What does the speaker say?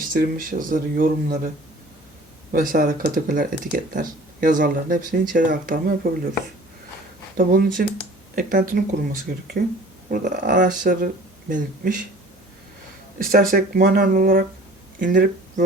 Geliştirilmiş yazıları, yorumları vesaire, kategoriler, etiketler, yazarların hepsini içeri aktarma yapabiliyoruz. Tabi bunun için eklentinin kurulması gerekiyor. Burada araçları belirtmiş. İstersek manuel olarak indirip.